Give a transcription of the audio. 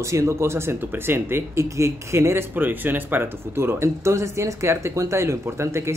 Haciendo cosas en tu presente y que generes proyecciones para tu futuro. Entonces tienes que darte cuenta de lo importante que es.